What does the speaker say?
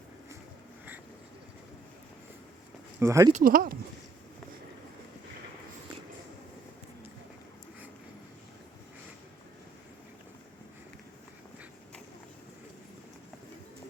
Взагалі тут гарно.